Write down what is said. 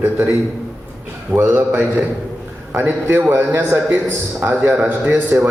कुठेतरी वळलं पाहिजे आणि ते वळण्यासाठीच आज या राष्ट्रीय सेवा.